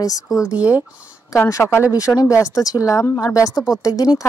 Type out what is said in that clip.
School দিয়ে, কারণ সকালে ভীষণই ব্যস্ত ছিলাম, আর ব্যস্ত প্রত্যেক দিনই।